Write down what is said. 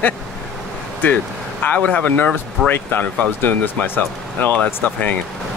Dude, I would have a nervous breakdown if I was doing this myself and all that stuff hanging.